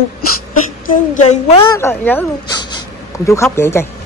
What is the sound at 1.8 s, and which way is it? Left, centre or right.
Speech, centre.